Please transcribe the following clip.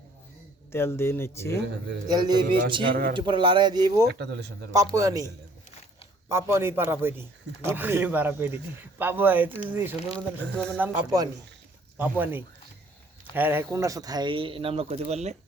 তেল দিয়ে নিচ্ছি। তেল দিয়ে দিচ্ছি, একটু পরে লড়াই দিব। পাপুয়ানি, পাপুয়ানি পাড়াপেটি। বাড়া পেটি পাপুয়া, এত যদি সুন্দর মতন সুন্দর নাম। পাপুয়ানি। পাপুয়ানি। হ্যাঁ হ্যাঁ, কোনটা সাথে এই নামটা করতে পারলে।